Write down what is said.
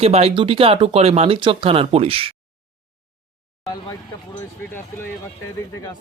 Bike দুটিকে আটক করে মানিকচক থানার পুলিশ। লাল বাইকটা পুরো স্পিড আসছিল, এই বাইকটা এদিক থেকে।